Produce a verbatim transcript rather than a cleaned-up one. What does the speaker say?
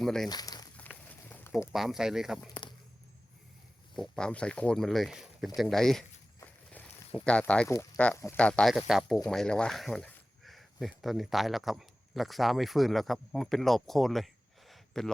มาเลยนะ ปลูกปาล์มใส่เลยครับ ปลูกปาล์มใส่โคนมันเลย เป็นจังได มันกล้าตายกูกล้ากล้าตายกับกล้าปลูกใหม่แล้ววะ นี่ตอนนี้ตายแล้วครับ รักษาไม่ฟื้นแล้วครับ มันเป็นรอบโคนเลย เป็น